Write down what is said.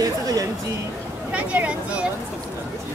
这个人机。川杰人机。